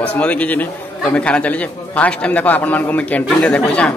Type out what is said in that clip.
ବସମତି କିଛି ନି। ତ ମୁଇଁ ଖାନା ଚାଲିଛେ। ଫାର୍ଷ୍ଟ ଟାଇମ୍ ଦେଖ, ଆପଣମାନଙ୍କୁ ମୁଇଁ କ୍ୟାଣ୍ଟିନରେ ଦେଖଉଛେଁ।